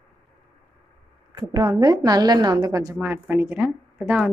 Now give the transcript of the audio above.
அதுக்கப்புறம் வந்து நல்லெண்ணெய் வந்து கொஞ்சமாக ஆட் பண்ணிக்கிறேன். இப்போ தான்.